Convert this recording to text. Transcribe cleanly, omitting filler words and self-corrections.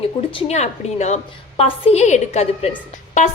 குடிச்சிங்க அப்படின்னா பசியே எடுக்காது ஃப்ரெண்ட்ஸ்.